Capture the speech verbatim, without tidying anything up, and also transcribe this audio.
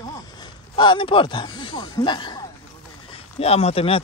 Ah, no importa. Nah. Ya vamos a terminar.